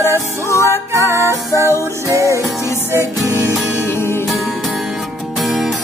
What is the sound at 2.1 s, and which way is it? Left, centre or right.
Music, right.